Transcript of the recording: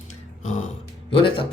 요래 딱.